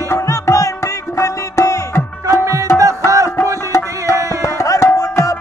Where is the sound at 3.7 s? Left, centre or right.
Left.